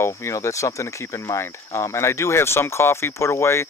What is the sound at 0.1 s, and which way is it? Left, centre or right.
Speech, left.